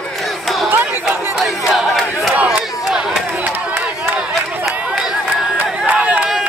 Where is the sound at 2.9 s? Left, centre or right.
Centre.